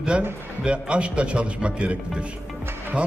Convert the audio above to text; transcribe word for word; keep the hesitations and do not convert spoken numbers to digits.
Ve aşkla çalışmak gereklidir.